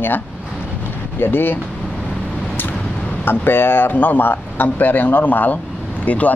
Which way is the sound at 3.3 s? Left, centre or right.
Left.